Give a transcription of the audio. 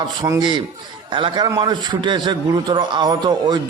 সঙ্গে। এলাকার মানুষ ছুটে এসে গুরুতর আহত ওই।